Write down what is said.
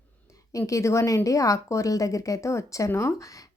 ఇంక ఇదిగోనండి ఆకుకూరల దగ్గరికి అయితే వచ్చాను.